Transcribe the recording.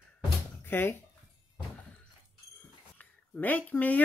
Okay. Make me.